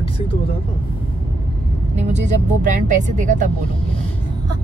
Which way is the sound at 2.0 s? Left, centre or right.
Right.